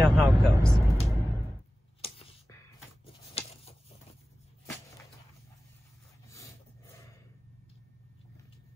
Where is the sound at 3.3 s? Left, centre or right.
Left.